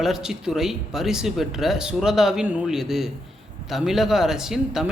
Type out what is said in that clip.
வளர்ச்சித்துறை பரிசு பெற்ற சுரதாவின் நூல் எது? தமிழக அரசின் தமிழ்.